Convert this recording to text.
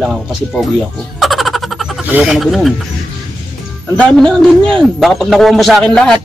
Lang ako kasi pogi ako. Ayoko na ganun. Ang dami na ng ganyan. Baka pag nakuha mo sa akin lahat,